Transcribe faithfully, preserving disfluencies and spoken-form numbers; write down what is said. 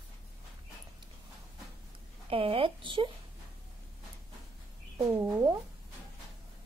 H O.